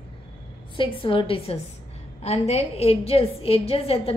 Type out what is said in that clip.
Six vertices. And then edges. Edges எத்தனை?